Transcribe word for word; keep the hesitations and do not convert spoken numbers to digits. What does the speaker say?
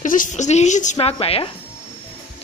Dit is, hier zit smaak bij, hè?